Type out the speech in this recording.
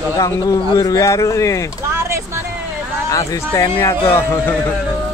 Tukang bubur baru nih. Laris manis. Asistennya tuh.